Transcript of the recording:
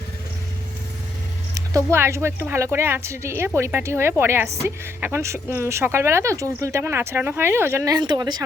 তবু আসবো একটু ভালো করে আঁচড়িয়ে পরিপাটি হয়ে পরে আসছি। এখন সকালবেলা তো চুল টুল তেমন আঁচড়ানো হয়নি, ওই জন্য তোমাদের।